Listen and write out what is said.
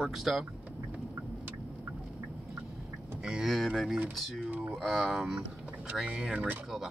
Work stuff. And I need to drain and refill the